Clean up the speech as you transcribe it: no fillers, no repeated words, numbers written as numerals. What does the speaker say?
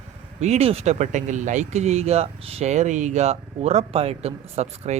Video ഇഷ്ടപ്പെട്ടെങ്കിൽ like ചെയ്യുക, share ചെയ്യുക, ഉറപ്പായിട്ടും സബ്സ്ക്രൈബ്.